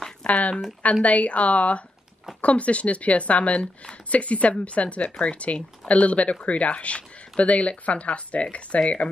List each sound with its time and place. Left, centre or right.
0.3 s speech: left